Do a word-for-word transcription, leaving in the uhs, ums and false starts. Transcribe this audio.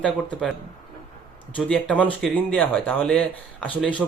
করতে পারেন, যদি একটা মানুষকে ঋণ দেওয়া হয় তাহলে আসলে এইসব।